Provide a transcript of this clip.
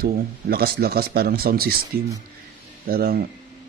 Lakas-lakas, parang sound system. Parang.